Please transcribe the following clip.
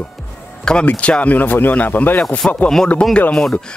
Kama Big Cha mimi unavyoniona hapa, mbali ya kufaa kuwa modo, bonge la modo.